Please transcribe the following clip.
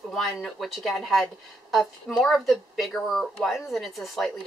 One which again had more of the bigger ones, and it's a slightly